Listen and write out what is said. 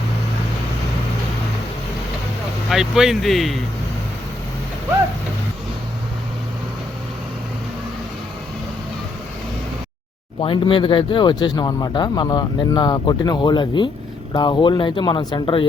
అయిపోయింది. పాయింట్ మీదకి అయితే వచ్చేసినాం అనమాట. మనం నిన్న కొట్టిన హోల్ అది. ఇప్పుడు ఆ హోల్ని అయితే మనం సెంటర్.